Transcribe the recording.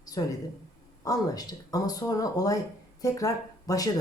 Söyledim. Anlaştık ama sonra olay tekrar başa